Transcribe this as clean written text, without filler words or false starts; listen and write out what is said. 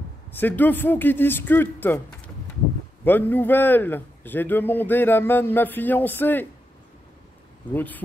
C'est deux fous qui discutent. Bonne nouvelle, j'ai demandé la main de ma fiancée. L'autre fou.